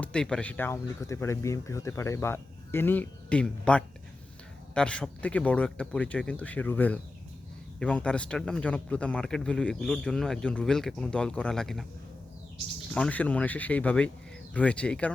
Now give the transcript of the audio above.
করতেই পারে, সেটা আওয়ামী লীগ হতে পারে, বিএনপি হতে পারে বা any team, but তার সবথেকে বড় একটা পরিচয় কিন্তু সে রুবেল। এবং তার স্টারডম, জনপ্রিয়তা, মার্কেট ভ্যালু এগুলোর জন্য একজন রুবেলকে কোনো দল করা লাগে না, মানুষের মনে সে সেইভাবেই রয়েছে। এই কারণে।